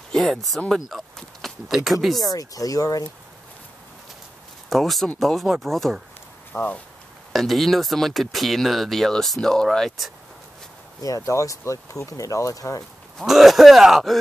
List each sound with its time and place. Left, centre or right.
0.1 s speech: centre
0.7 s a sound: centre
1.9 s speech: centre
2.1 s speech: left
4.6 s speech: centre
6.5 s speech: centre
7.3 s speech: centre
11.0 s speech: left
13.2 s speech: centre